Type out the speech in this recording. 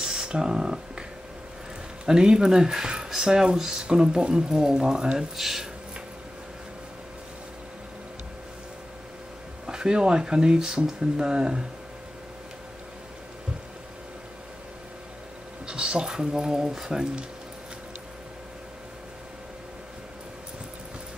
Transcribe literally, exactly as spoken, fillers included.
Stark. And even if, say I was gonna buttonhole that edge, I feel like I need something there to soften the whole thing.